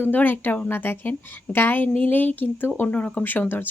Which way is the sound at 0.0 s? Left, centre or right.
Left.